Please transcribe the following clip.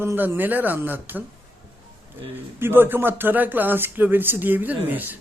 Neler anlattın? Bir bakıma Taraklı Ansiklopedisi diyebilir miyiz?